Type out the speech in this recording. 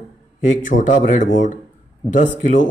एक छोटा breadboard, 10 kilo.